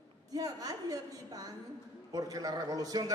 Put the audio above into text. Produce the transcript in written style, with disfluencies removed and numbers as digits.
De har ret i at blive bange. Porque la revolución de